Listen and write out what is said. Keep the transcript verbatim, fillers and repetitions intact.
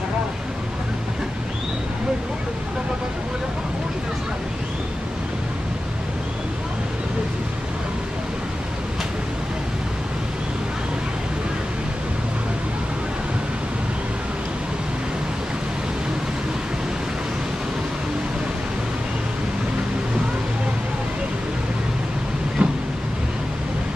(no speech)